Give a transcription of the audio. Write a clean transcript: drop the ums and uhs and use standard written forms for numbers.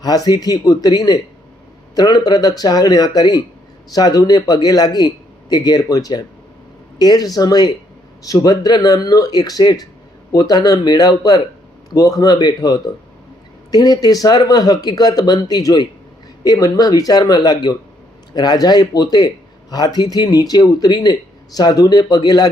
હાથીથી ઉતરીને ત્રણ પ્રદક્ષિણા કરી સાધુને પગે લાગી તે ઘેર પહોંચ્યા. એ જ સમયે સુભદ્ર નામનો એક શેઠ પોતાના મેળા ઉપર ગોખમાં બેઠો હતો. તેણે તે સર્વ હકીકત બનતી જોઈ. એ મનમાં વિચારમાં લાગ્યો, રાજાએ પોતે હાથીથી નીચે ઉતરીને સાધુને પગે લાગી.